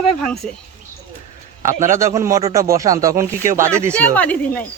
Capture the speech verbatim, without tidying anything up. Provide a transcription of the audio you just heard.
ভাঙছে। আপনারা যখন মোটরটা বসান তখন কি কেউ বাদে দিছিল? কেউ বাদি দি নাই।